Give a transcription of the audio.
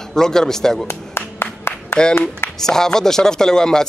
Loo garab istaago. Saxaafadda sharafta leh waa mahad.